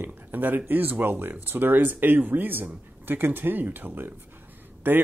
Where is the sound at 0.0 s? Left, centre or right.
Right.